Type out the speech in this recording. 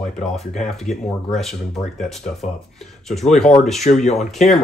Wipe it off. You're gonna have to get more aggressive and break that stuff up. So it's really hard to show you on camera.